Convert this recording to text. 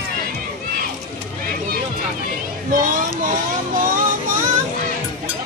無無無無。